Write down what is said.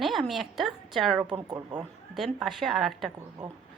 আমি একটা চারা রোপণ করব, দেন পাশে আর একটা করব।